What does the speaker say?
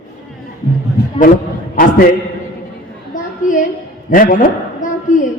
বলো আস্তে। বাঁকিয়ে। হ্যাঁ বলো। বাঁকিয়ে।